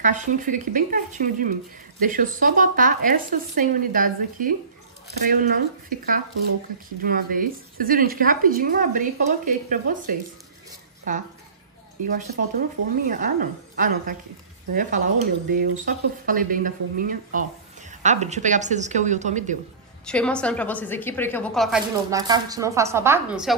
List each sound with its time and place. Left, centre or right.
0.0 s speech: centre
12.5 s speech: centre
20.1 s a woman's voice: centre